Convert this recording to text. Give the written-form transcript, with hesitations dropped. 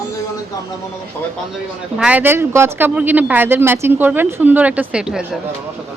পাঞ্জাবি বানাই তো আমরা মনে করি সবাই পাঞ্জাবি বানায়। ভাইদের গজ কাপড় কিনে ভাইদের ম্যাচিং করবেন, সুন্দর একটা সেট হয়ে যাবে। অসাধারণ, অসাধারণ।